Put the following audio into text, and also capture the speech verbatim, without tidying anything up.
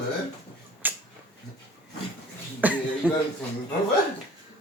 Ver.